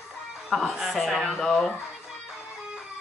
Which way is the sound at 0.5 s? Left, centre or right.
Centre.